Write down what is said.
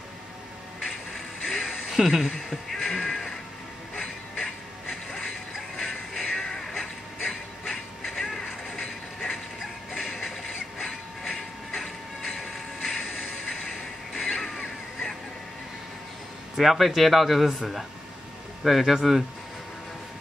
只要被接到就是死了，这个就是。